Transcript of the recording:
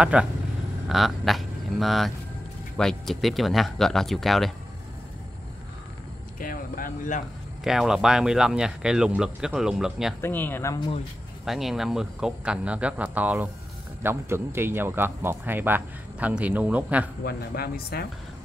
Hết rồi. Đó, đây em quay trực tiếp cho mình ha. Rồi đo chiều cao đi. Cao là 35. Cao là 35 nha, cây lùng lực, rất là lùng lực nha. Tới ngang là 50. Tán ngang 50, cốt cành nó rất là to luôn. Đóng chuẩn chi nha bà con. 1 2 3, thân thì nu nút ha. Hoành là 36.